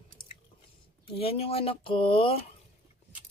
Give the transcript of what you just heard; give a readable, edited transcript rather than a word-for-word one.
Yan yung anak ko.